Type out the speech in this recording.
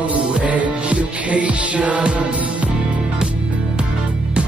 Education.